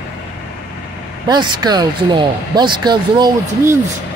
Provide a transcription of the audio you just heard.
Pascal's law. Pascal's law, which means